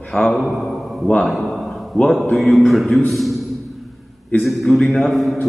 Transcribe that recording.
How? Why? What do you produce? Is it good enough to